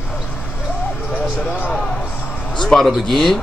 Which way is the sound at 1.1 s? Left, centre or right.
Left.